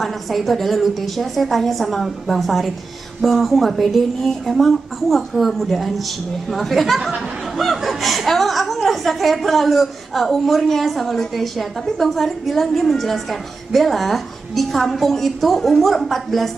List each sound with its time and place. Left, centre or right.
0.0 s a woman's voice: centre